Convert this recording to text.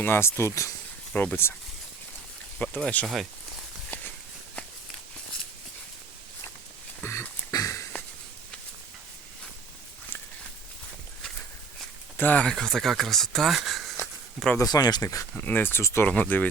У нас тут робиться. Давай, шагай. Так, отака красота. Правда, соняшник не в цю сторону дивиться.